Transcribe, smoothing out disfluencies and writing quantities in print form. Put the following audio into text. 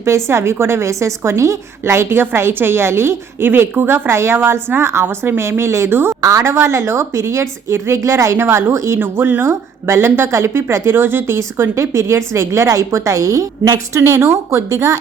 వేసి అవి కూడా వేసేసుకొని లైట్గా ఫ్రై చేయాలి. ఇవి ఎక్కువగా ఫ్రై అవ్వాల్సిన అవసరం ఏమీ లేదు. ఆడవాళ్ళలో పీరియడ్స్ ఇర్రెగ్యులర్ అయిన వాళ్ళు ఈ నువ్వులను బెల్లంతో కలిపి ప్రతిరోజు తీసుకుంటే పీరియడ్స్ రెగ్యులర్ అయిపోతాయి. నెక్స్ట్ నేను కొద్దిగా